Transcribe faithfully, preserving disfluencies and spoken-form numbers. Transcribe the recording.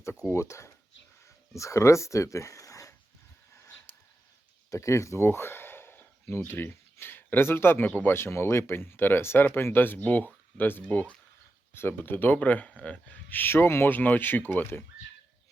Таку от схрестити таких двох нутрій. Результат ми побачимо липень-серпень, дасть Бог, дасть Бог, все буде добре. Е, Що можна очікувати?